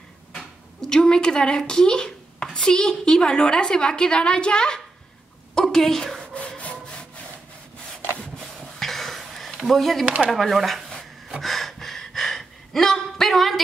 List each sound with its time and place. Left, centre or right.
0.4 s speech: centre
5.5 s a sound: centre
6.6 s sawing: left
8.7 s a sound: centre
10.0 s speech: right
10.3 s speech: centre
11.4 s gasp: centre